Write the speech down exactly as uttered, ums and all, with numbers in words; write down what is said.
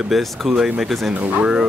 The best Kool-Aid makers in the world.